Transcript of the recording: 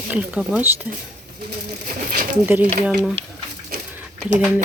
Кілька, бачите, дерев'яна. Дерев'яний.